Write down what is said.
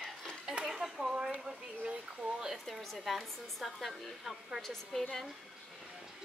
I think the Polaroid would be really cool if there was events and stuff that we help participate in.